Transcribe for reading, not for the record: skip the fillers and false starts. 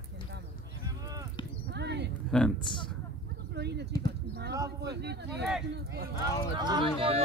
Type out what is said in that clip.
Hands.